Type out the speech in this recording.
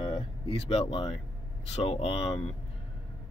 East Beltline. So.